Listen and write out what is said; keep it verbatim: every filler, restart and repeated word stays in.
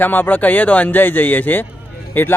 આમાં આપણે કહીએ તો અંજાઈ જઈએ છીએ એટલા.